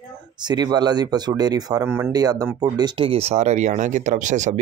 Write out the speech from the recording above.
श्री बालाजी पशु dairy farm, मंडी Adampur, district Hisar, Haryana की तरफ से सभी।